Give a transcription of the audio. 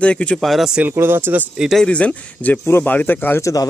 কিছু পায়রা সেল করে দেওয়া হচ্ছে। এটাই রিজন যে পুরো বাড়িতে কাজ হচ্ছে। দাদা।